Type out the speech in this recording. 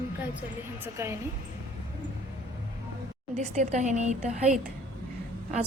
काय चालू ह्यांचं काय नाही दिसतेत काही नाही इथं आहेत.